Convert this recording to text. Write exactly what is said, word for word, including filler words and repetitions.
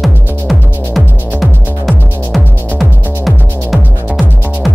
(no speech)